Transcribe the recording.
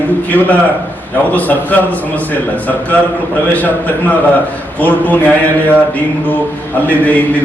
ಇದು ಕೇವಲ ಯಾವುದೋ ಸರ್ಕಾರದ ಸಮಸ್ಯೆ ಅಲ್ಲ. ಸರ್ಕಾರಗಳು ಪ್ರವೇಶ ಆದ ತಕ್ಷಣ ಕೋರ್ಟು, ನ್ಯಾಯಾಲಯ, ಡೀಮ್ಡು ಅಲ್ಲಿದೆ ಇಲ್ಲಿದೆ.